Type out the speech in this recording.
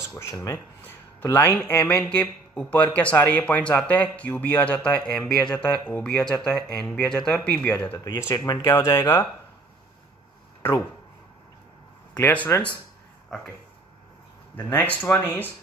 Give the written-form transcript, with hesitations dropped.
Question में। तो line MN के ऊपर क्या सारे ये पॉइंट्स आते हैं? Q भी आ जाता है, M भी आ जाता है, O भी आ जाता है, N भी आ जाता है और P भी आ जाता है। तो ये स्टेटमेंट क्या हो जाएगा? True. Clear students? Okay, the next one is.